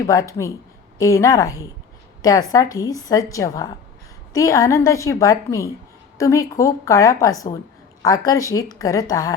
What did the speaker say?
बातमी येणार आहे, त्यासाठी सज्ज व्हा. ती आनंदाची बातमी तुम्ही खूप काळापासून आकर्षित करत आहात.